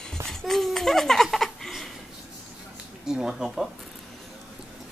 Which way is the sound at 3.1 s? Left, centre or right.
Centre.